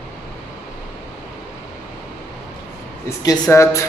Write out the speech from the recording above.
इसके साथ।